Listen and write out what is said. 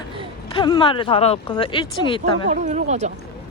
팻말을 달아놓고서 1층에 있다면. 바로 이리로 가자.